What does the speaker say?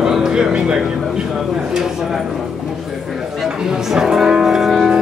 Mindenki.